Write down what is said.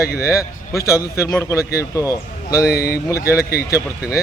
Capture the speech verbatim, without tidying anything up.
ಆಗಿದೆ. ಫಸ್ಟ್ ಅದು ಸರಿ ಮಾಡ್ಕೊಳ್ಳೋಕ್ಕೆ ಇಟ್ಟು ನಾನು ಈ ಮೂಲಕ ಹೇಳೋಕ್ಕೆ ಇಚ್ಛೆ ಪಡ್ತೀನಿ.